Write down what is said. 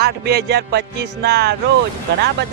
8/2025ના રોજ ઘણા બધા.